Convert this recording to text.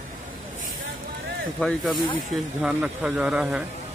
सफाई का भी विशेष ध्यान रखा जा रहा है।